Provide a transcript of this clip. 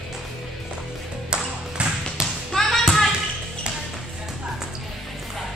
Mine, mine, mine.